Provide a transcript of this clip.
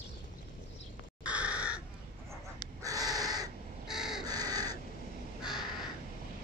(no speech)